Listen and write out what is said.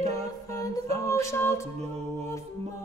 Death, and thou shalt know of